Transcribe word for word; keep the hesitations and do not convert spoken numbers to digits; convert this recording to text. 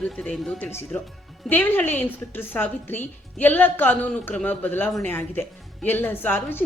ಇರುತ್ತದೆ ಎಂದು ತಿಳಿಸಿದರು. ದೇವನಹಳ್ಳಿ ಇನ್ಸ್ಪೆಕ್ಟರ್ ಸಾವಿತ್ರಿ, ಎಲ್ಲ ಕಾನೂನು ಕ್ರಮ ಬದಲಾವಣೆ ಆಗಿದೆ. ಎಲ್ಲ ಸಾರ್ವಜನಿಕ.